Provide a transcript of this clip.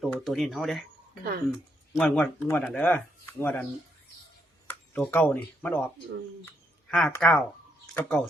ตัวนี้เฮาเด้ ค่ะ งวดอันเด้อ งวดอัน ตัวเก้านี่ มันออก 59 กับ